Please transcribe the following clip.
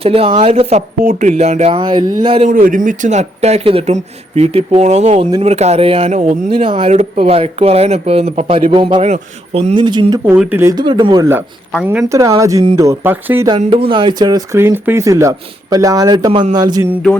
ചില ആരുടെ സപ്പോർട്ടും ഇല്ലാണ്ട് ആ എല്ലാവരും കൂടി ഒരുമിച്ച് അറ്റാക്ക് ചെയ്തിട്ടും വീട്ടിൽ പോകണമെന്നോ ഒന്നിനും ഒരു കരയാനോ ഒന്നിനും ആരോട് വഴക്ക് പറയാനോ പരിഭവം പറയാനോ ഒന്നിനും ജിന്റോ പോയിട്ടില്ല, ഇതുവരെയിട്ടും പോയിട്ടില്ല. അങ്ങനത്തെ ഒരാളാണ് ജിന്റോ. പക്ഷേ ഈ 2-3 ആഴ്ചയുടെ സ്ക്രീൻ സ്പേസ് ഇല്ല. ഇപ്പം ലാലേട്ടൻ വന്നാൽ ജിന്റോ.